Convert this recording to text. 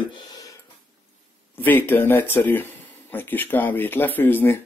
Végtelen egyszerű egy kis kávét lefőzni.